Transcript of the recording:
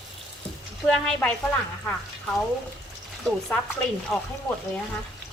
เพื่อให้ใบฝรั่งอะค่ะเขา ดูดซับกลิ่นออกให้หมดเลยนะคะ